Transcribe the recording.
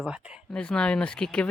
Не знаю, наскільки.